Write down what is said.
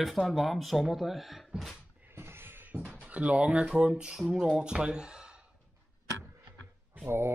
Efter en varm sommerdag. Klokken er kun 20 over 3. Og